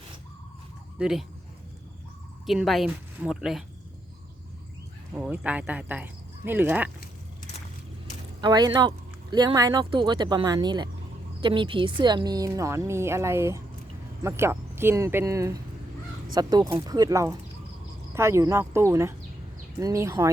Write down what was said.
ดูดิ กินใบหมดเลย โอ้ยตายตายตายไม่เหลือ เอาไว้นอกเลี้ยงไม้นอกตู้ก็จะประมาณนี้แหละ จะมีผีเสื้อมีหนอนมีอะไร มาเกาะกินเป็นศัตรูของพืชเรา ถ้าอยู่นอกตู้นะ มันมีหอย